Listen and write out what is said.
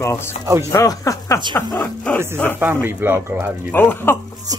Mask. Oh, this is a family vlog, I'll have you know. Oh.